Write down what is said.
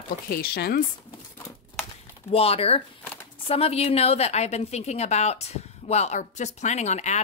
Applications. Water. Some of you know that I've been thinking about, well, or just planning on adding.